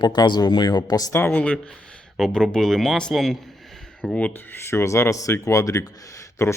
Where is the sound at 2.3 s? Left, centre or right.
Centre.